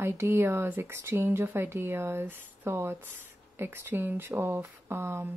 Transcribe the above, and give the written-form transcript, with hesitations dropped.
Ideas, exchange of ideas, thoughts, exchange of